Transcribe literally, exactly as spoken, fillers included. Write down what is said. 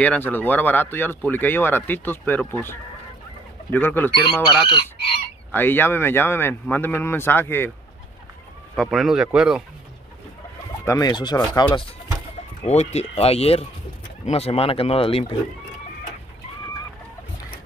Quieran, se los voy a dar barato. Ya los publiqué yo baratitos, pero pues yo creo que los quieren más baratos. Ahí llámeme, llámeme, mándenme un mensaje para ponernos de acuerdo. Está medio sucia las jaulas. Hoy, ayer, una semana que no las limpio.